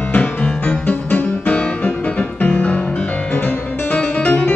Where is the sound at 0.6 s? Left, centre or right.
Left.